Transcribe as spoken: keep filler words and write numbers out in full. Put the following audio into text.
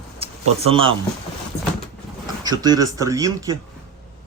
Пацанам чотири старлінки.